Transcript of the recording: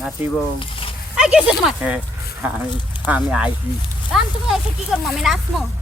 নাতি বউ। এই কি হইছে তোমার? হ্যাঁ, আমি আইছি। রাম, তুমি এসে কি করবো? আমি নাচমো।